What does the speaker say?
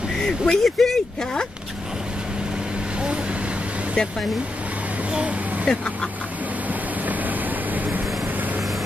What do you think, huh? Is that funny?